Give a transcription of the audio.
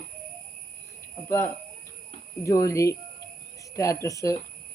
അപ്പോൾ ജോലി, സ്റ്റാറ്റസ്.